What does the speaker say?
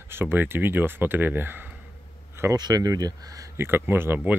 Чтобы эти видео смотрели хорошие люди и как можно